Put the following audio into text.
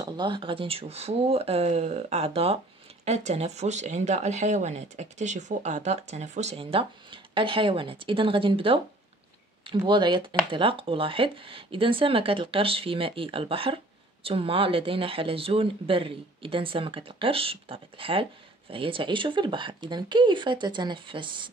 الله غادي نشوفوا أعضاء التنفس عند الحيوانات. اكتشفوا أعضاء التنفس عند الحيوانات. إذا غادي نبداو بوضعية انطلاق. ألاحظ إذا سمكة القرش في ماء البحر، ثم لدينا حلزون بري. إذا سمكة القرش بطبيعة الحال فهي تعيش في البحر. إذا كيف تتنفس؟